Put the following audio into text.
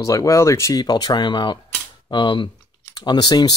Was like, well, they're cheap, I'll try them out. On the same